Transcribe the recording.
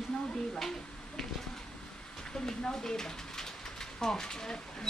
Now day ba? Now day ba? Oh.